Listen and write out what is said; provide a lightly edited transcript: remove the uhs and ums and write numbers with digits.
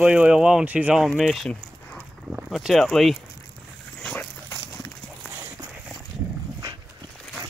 Leave Lee alone, she's on a mission. Watch out, Lee.